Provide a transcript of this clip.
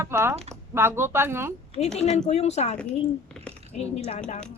Pa? Bago pa, no? Tinitingnan ko yung saging. Eh, nilalang.